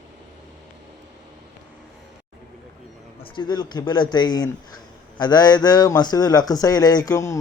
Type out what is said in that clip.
മസ്ജിദുൽ ഖിബ്ലത്തൈൻ, അതായത് മസ്ജിദുൽ അഖ്സയിലേക്കും